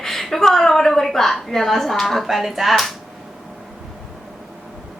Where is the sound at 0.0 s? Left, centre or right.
Centre.